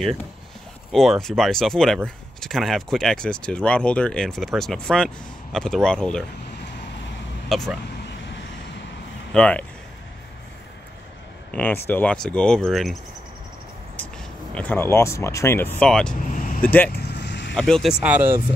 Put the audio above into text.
Here, or if you're by yourself or whatever, to kind of have quick access to his rod holder. And for the person up front, I put the rod holder up front. All right. Still lots to go over, and I kind of lost my train of thought. The deck, I built this out of